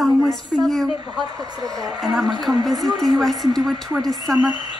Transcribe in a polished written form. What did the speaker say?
Was for you. And I'm gonna come visit the U.S. and do a tour this summer.